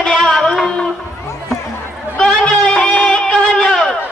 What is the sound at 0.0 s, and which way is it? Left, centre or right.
Music, centre.